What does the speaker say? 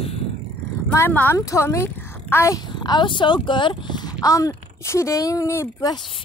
My mom told me I was so good. She didn't even need breastfeeding.